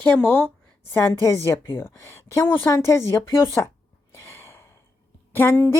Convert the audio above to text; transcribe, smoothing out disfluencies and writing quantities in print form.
Kemosentez yapıyor. Kemosentez yapıyorsa kendi